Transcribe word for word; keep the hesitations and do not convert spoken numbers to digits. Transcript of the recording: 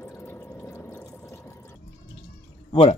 Voilà.